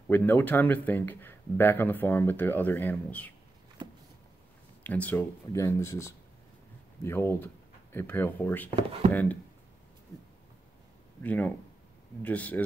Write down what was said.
With no time to think, back on the farm with the other animals. And so, again, this is Behold a Pale Horse. And, you know, just as